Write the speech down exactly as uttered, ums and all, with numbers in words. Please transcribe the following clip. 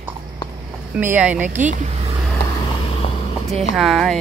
Mere energi. Det har.